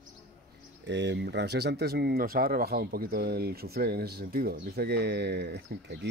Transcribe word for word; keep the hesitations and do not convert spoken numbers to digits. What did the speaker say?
Eh, Ramsés antes nos ha rebajado un poquito el suflé en ese sentido. Dice que, que aquí.